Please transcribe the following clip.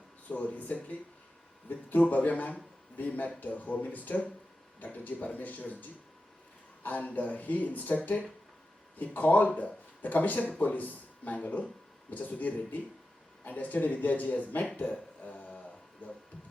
So recently, through Bhavya ma'am, we met Home Minister Dr. G. Parameshwar ji, and he instructed, he called the Commissioner of Police Mangalore, Mr. Sudhir Reddy, and yesterday Vidyaji has met the